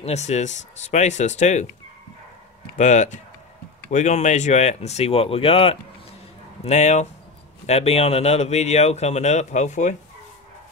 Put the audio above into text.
Thicknesses, spaces too. But we're gonna measure that and see what we got. Now, that'll be on another video coming up, hopefully.